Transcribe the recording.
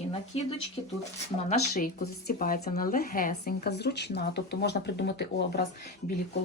Накидочки тут вона на шийку застібається, вона легесенька, зручна, тобто можна придумати образ, білі.